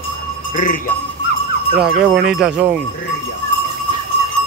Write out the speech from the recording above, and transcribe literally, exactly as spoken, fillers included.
Mira, qué bonitas son.